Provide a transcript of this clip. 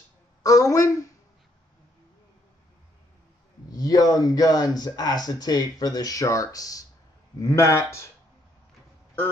Irwin. Young Guns acetate for the Sharks, Matt.